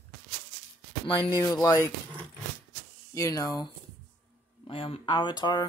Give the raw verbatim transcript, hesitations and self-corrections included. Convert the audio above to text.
My new, like, you know, my um, avatar.